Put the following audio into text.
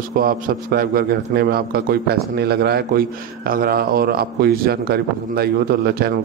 उसको आप सब्सक्राइब करके रखने में आपका कोई पैसा नहीं लग रहा है कोई। अगर और आपको इस जानकारी पसंद आई हो तो चैनल।